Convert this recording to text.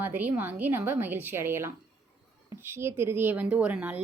மாதிரியும் வாங்கி நம்ம மகிழ்ச்சி அடையலாம். அட்சய திருதியை வந்து ஒரு நல்ல.